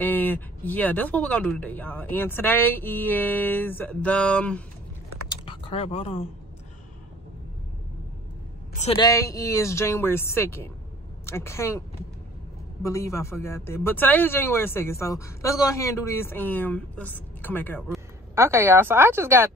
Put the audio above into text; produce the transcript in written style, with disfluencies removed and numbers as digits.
And yeah, that's what we're gonna do today, y'all. And today is the, oh, crap, hold on. Today is January 2nd. I can't believe I forgot that. But today is January 2nd. So let's go ahead and do this and let's come back out. Okay, y'all. So I just got